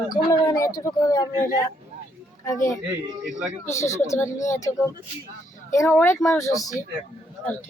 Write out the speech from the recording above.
কমলা বাগান এতটুকু হবে আমরা এটা আগে বিশ্বাস করতে পারিনি, এত কম। এখানে অনেক মানুষ আছে আর কি।